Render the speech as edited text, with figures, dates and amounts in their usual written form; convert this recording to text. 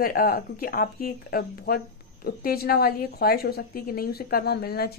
क्योंकि आपकी एक बहुत उत्तेजना वाली एक ख्वाहिश हो सकती है कि नहीं उसे कर्मा मिलना चाहिए।